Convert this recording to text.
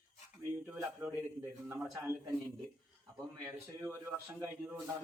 യൂട്യൂബിൽ അപ്ലോഡ് ചെയ്തിട്ടുണ്ടായിരുന്നു, നമ്മുടെ ചാനലിൽ തന്നെയുണ്ട്. അപ്പം ഏകദേശം ഒരു വർഷം കഴിഞ്ഞതുകൊണ്ടാണ്.